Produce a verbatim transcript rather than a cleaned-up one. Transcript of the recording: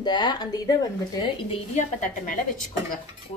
அந்த இதை வந்துட்டு இந்த இடியாப்ப தட்டை மேலே வச்சுக்கோங்க.